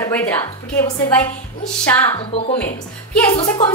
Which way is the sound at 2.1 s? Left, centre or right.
Centre.